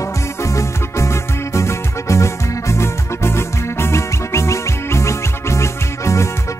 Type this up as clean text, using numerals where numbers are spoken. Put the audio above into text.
(no speech)